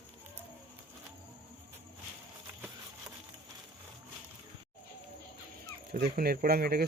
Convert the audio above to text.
তো দেখুন, এরপর আমি এটাকে